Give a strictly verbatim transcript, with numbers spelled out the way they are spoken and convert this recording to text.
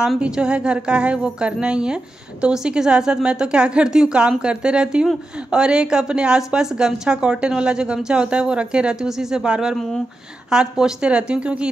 काम भी जो है घर का है वो करना ही है। तो उसी के साथ साथ मैं तो क्या करती हूँ, काम करते रहती हूँ और एक अपने आसपास गमछा, कॉटन वाला जो गमछा होता है वो रखे रहती हूँ, उसी से बार बार मुँह हाथ पोंछते रहती हूँ, क्योंकि।